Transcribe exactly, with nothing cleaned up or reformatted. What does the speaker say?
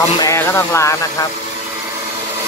คอมแอร์ก็ต้องล้างนะครับ